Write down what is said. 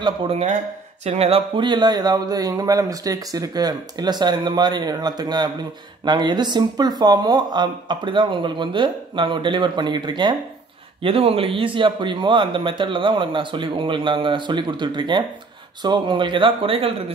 போடுங்க, சரிங்களா? ஏதாவது புரியலை, ஏதாவது எங்கள் மேலே மிஸ்டேக்ஸ் இருக்குது, இல்லை சார் இந்த மாதிரி நடத்துங்க அப்படின்னு, நாங்கள் எது சிம்பிள் ஃபார்மோ அப்படி தான் உங்களுக்கு வந்து நாங்கள் டெலிவர் பண்ணிக்கிட்டு இருக்கேன். எது உங்களுக்கு ஈஸியாக புரியுமோ அந்த மெத்தடில் தான் உங்களுக்கு நாங்கள் சொல்லி கொடுத்துட்ருக்கேன். ஸோ உங்களுக்கு ஏதாவது குறைகள் இருந்துச்சு.